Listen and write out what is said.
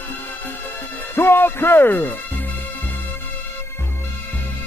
To all crew.